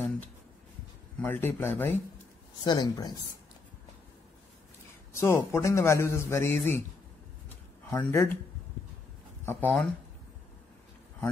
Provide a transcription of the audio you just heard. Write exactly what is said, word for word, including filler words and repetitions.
Multiply by selling price. So putting the values is very easy. one hundred upon